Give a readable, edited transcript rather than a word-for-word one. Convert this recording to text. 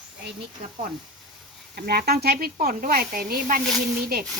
ไอ้นี่เกลือป่น ธรรมดาต้องใช้พริกป่นด้วย แต่นี่บ้านยายพินมีเด็ก